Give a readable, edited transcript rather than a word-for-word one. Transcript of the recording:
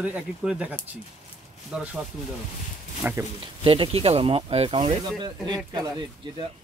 এক এক করে দেখাচ্ছি। ধরো সোহাগ, তুমি ধরো। ওকে, তো এটা কি কালার কামাল ভাই? Red colour, red যেটা।